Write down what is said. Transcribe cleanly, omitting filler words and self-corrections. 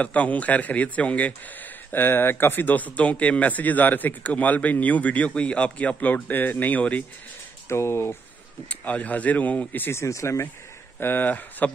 करता हूँ खैर खैरियत से होंगे। काफ़ी दोस्तों के मैसेजेस आ रहे थे कि कमाल भाई न्यू वीडियो कोई आपकी अपलोड नहीं हो रही, तो आज हाजिर हुआ हूँ इसी सिलसिले में। सब।